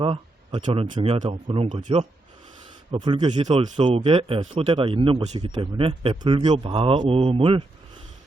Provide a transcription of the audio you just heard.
저는 중요하다고 보는 거죠. 불교 시설 속에 소대가 있는 것이기 때문에 불교 마음을